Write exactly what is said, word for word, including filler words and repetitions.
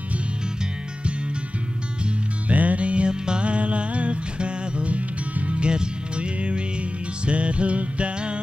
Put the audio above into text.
Many a mile I've traveled, getting weary, settled down.